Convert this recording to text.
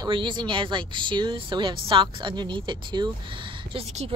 We're using it as like shoes, so we have socks underneath it too, just to keep